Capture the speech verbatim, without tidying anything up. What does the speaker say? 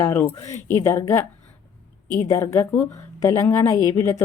ఈ దర్గా ఈ దర్గాకు తెలంగాణ, ఏపీలతో.